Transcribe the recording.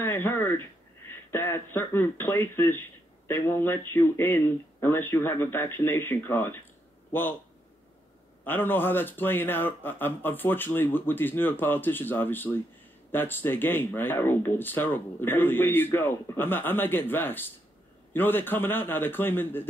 I heard that certain places, they won't let you in unless you have a vaccination card. Well, I don't know how that's playing out. Unfortunately, with these New York politicians, obviously, that's their game, right? Terrible. It's terrible. It really is. Everywhere you go. I'm not getting vaxxed. You know, they're coming out now. They're claiming.